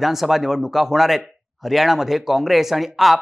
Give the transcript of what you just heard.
विधानसभा निवडणुका होणार आहेत. हरियाणामध्ये काँग्रेस आणि आप.